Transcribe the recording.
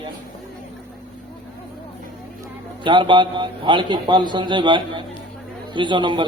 ત્યારબાદ ભાળકી પલ સંજયભાઈ ત્રીજો નંબર.